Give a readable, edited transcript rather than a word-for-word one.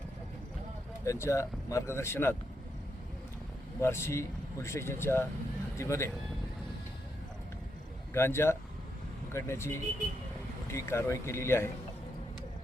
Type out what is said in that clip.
यांच्या मार्गदर्शनात बार्शी पोलीस स्टेशनच्या हद्दीमध्ये गांजा पकडण्याची मोठी कारवाई केलेली आहे.